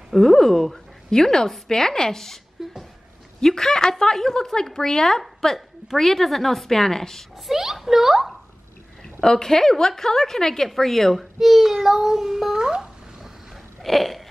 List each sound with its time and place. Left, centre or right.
0.1 s a woman's voice: centre
2.6 s music: centre
3.3 s a woman's voice: centre
7.4 s speech: centre
9.2 s a woman's voice: centre
12.5 s a sound: centre
13.8 s a woman's voice: centre